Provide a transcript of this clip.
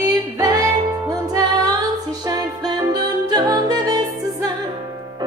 Die Welt unter uns, sie scheint fremd und ungewiss zu sein.